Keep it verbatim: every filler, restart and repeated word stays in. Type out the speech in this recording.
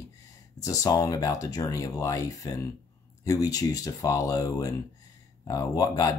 It's a song about the journey of life and who we choose to follow and uh, what God